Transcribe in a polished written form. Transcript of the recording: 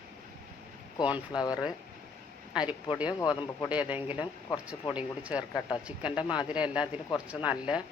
Cornflour, അരിപ്പൊടിയോ ഗോതമ്പ് പൊടിയോ ഏതെങ്കിലും കുറച്ച് പൊടിയും കൂടി ചേർക്കാം കേട്ടോ. ചിക്കന്റെ മാതിരി അല്ല, അതിൽ കുറച്ച് നല്ല.